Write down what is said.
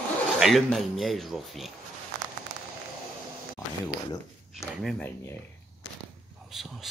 J'allume ma lumière, je vous reviens. Et voilà, j'ai allumé ma lumière. Comme ça, on